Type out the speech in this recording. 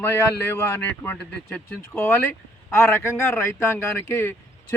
ఉన్నాయా లేవా అనేటువంటిది చర్చించుకోవాలి. ఆ రకంగా రైతాంగానికి.